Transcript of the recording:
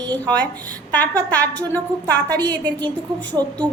হয়। তারপর তার জন্য খুব তাড়াতাড়ি এদের কিন্তু খুব শত্রু।